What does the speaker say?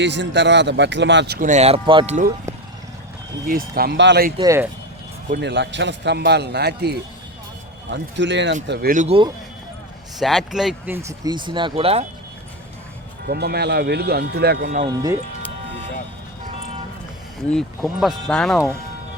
చేసిన తర్వాత బట్టలు మార్చుకునే ఏర్పాట్లు. ఈ స్తంభాలైతే కొన్ని లక్షల స్తంభాలు నాటి అంతులేనంత వెలుగు. శాటిలైట్ నుంచి తీసినా కూడా కుంభమేళా వెలుగు అంతు లేకుండా ఉంది. ఈ కుంభ స్నానం.